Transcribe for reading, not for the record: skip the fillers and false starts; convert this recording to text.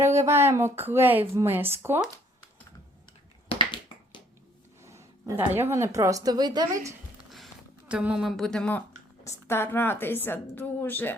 Переливаємо клей в миску. Да, його не просто видавить, тому ми будемо старатися дуже.